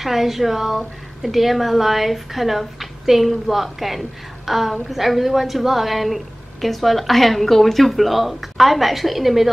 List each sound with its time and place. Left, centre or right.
0.0 s a woman's voice: centre